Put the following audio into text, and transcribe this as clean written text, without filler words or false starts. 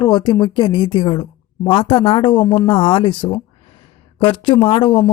ಅತಿ ಮುಖ್ಯ ನೀತಿಗಳು. ಮಾತನಾಡುವ ಮುನ್ನ ಆಲಿಸು, ಖರ್ಚು ಮಾಡುವ.